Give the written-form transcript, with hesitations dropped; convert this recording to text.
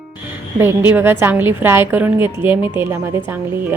भेंडी बघा चांगली फ्राय करून घेतली आहे मी तेलामध्ये चांगली.